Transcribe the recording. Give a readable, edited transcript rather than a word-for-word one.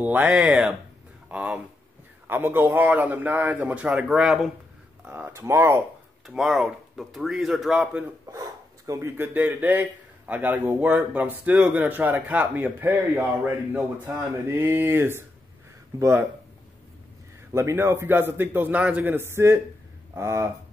Lab. I'm gonna go hard on them nines. I'm gonna try to grab them. Tomorrow, the threes are dropping. It's gonna be a good day today. I gotta go work, but I'm still gonna try to cop me a pair. You already know what time it is. But let me know if you guys think those nines are gonna sit.